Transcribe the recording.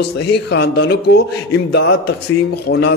मुस्तहिक ख़ानदानों को इमदाद तकसीम होना।